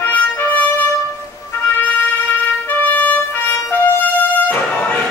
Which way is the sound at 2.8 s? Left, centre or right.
Left.